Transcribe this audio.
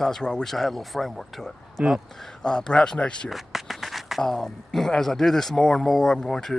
Times where I wish I had a little framework to it. Perhaps next year. As I do this more and more, I'm going to